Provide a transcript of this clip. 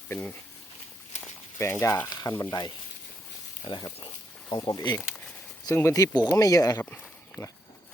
เป็น แปลงหญ้าขั้นบันได นะครับ ของผมเอง ซึ่งพื้นที่ปลูกก็ไม่เยอะนะครับนะ